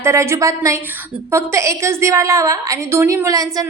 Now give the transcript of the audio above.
तर अजिबात नाही. फक्त एकच दिवा लावा आणि दोन्ही मुलांचं.